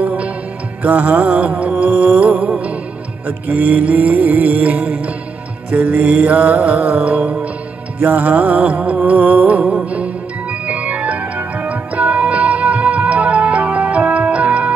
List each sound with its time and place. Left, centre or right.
0.0 s music: right
3.3 s music: right